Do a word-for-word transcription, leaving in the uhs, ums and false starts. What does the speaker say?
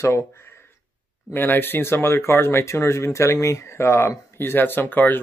So, man, I've seen some other cars. My tuner's been telling me um, he's had some cars.